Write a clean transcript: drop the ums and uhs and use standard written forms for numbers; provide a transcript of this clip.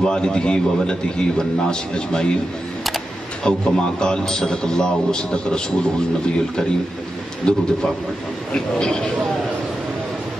वालिदिही व वलदिही वन्नासि अजमईन औ कमा काल सदक़ल्लाहु व सदक़ रसूलुहुन नबियुल करीम। दुरूद पाक।